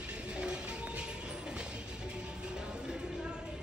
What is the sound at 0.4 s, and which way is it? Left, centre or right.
Train, centre.